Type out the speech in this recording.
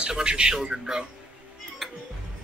A bunch of children, bro.